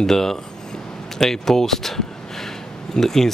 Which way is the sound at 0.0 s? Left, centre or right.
Centre.